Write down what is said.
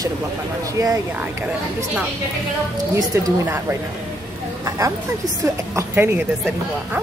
Should have bought my lunch. Yeah, I get it. I'm just not used to doing that right now. I'm not used to any of this anymore.